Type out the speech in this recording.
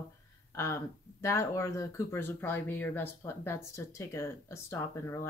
that or the Coopers would probably be your best bets to take a stop and relax.